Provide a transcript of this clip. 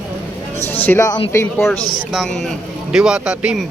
Sila ang team force ng Diwata team.